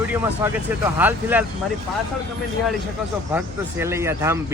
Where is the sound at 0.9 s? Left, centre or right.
Centre.